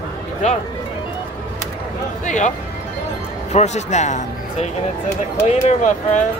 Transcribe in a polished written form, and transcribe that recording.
Be done. There you go. 469. Taking it to the cleaner, my friend.